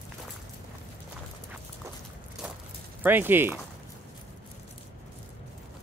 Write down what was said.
Frankie!